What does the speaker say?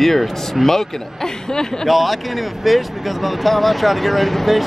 You're smoking it. You all, I can't even fish because by the time I try to get ready to fish,